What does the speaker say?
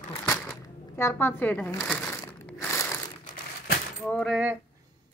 चार पांच शेड है इनके। और।